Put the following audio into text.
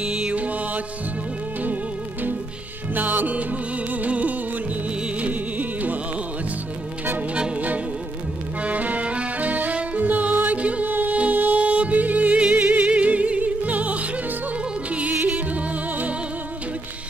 왔소, 낭군이 왔소. 낙엽이 날 속이라.